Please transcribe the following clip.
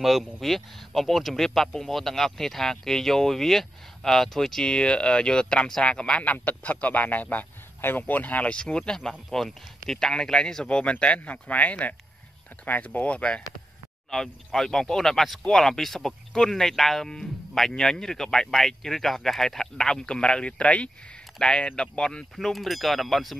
មើមរបស់វាបងប្អូនជម្រាបប្រាប់បងប្អូនទាំងអស់គ្នាថាគេយកវាធ្វើជាយកទៅត្រាំស្រាក៏បានដាំទឹកផឹកក៏បានដែរបាទហើយបងប្អូនហាលឲ្យស្ងួតណាបាទបងប្អូនទីតាំងនៅកន្លែងនេះសម្បូរមែនតើក្នុងខ្មែរណាថាខ្មែរសម្បូរបាទឲ្យបងប្អូនឲ្យបានស្គាល់អំពីសព្វគុណនៃដើមបាញញឬក៏បែកបែកឬក៏គេហៅថាដើមកម្រើករាត្រីដែលតំបន់ភ្នំឬក៏តំបន់។